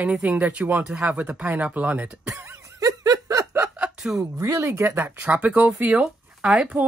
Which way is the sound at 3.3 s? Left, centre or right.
Right.